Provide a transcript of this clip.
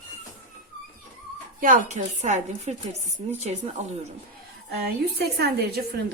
Yağ kağıt serdiğim fırın tepsisinin içerisine alıyorum. 180 derece fırında.